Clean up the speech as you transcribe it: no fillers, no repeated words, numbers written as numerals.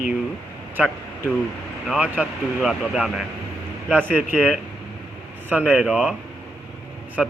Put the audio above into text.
Check 2နော် check 2ဆိုတာပြောပြမယ်။လျှပ်စစ်ဖြင့်ဆက်နွယ်တော့ဆက်